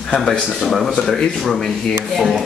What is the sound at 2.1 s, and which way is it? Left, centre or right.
Speech, centre.